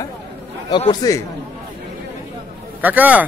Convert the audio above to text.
ও করছি কাকা।